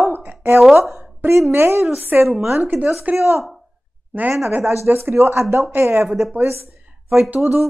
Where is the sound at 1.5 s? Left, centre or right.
Right.